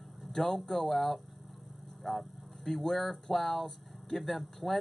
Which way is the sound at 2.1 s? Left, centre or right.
Centre.